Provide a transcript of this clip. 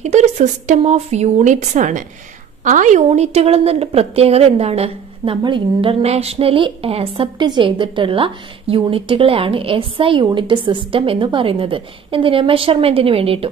ഇതൊരു system of units ആണ്. ആ യൂണിറ്റുകളിൽ പ്രത്യേകത എന്താണ്? നമ്മൾ ഇന്റർനാഷണലി ആക്സെപ്റ്റ് ചെയ്തിട്ടുള്ള യൂണിറ്റുകളെയാണ് SI unit system എന്ന് പറയുന്നത്. എന്തിനാ? മെഷർമെന്റിന് വേണ്ടിയിട്ട്.